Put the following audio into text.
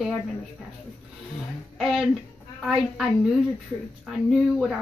Adventist pastors. And I knew the truth. I knew what I